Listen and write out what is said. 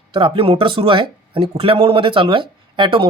तर आपली मोटर सुरू आहे आणि कुठल्या मोडमध्ये चालू आहे? ॲटो.